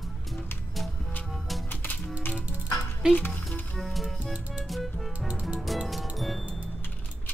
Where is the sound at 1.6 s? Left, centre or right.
Left.